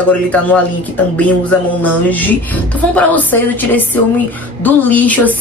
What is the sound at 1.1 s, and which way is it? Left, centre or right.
Music, centre.